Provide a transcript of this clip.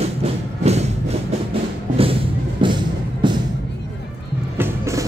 (no speech)